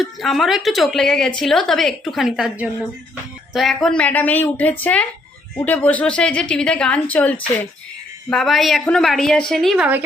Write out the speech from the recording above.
আমারও একটু চোখ লেগে গেছিলো, তবে একটুখানি তার জন্য। তো এখন ম্যাডাম এই উঠেছে, উঠে বসে বসে এই যে টিভিতে গান চলছে। বাবাই এখনও বাড়ি আসেনি, বাবাকে।